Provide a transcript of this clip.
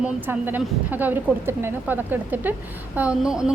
ചന്ദനം ഒക്കെ അവർ കൊടുത്തിട്ടുണ്ടായിരുന്നു. അപ്പോൾ അതൊക്കെ എടുത്തിട്ട് ഒന്നും.